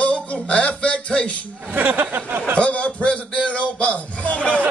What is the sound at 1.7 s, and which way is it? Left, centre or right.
Speech, right.